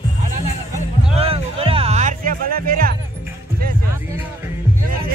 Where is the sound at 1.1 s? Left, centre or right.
Right.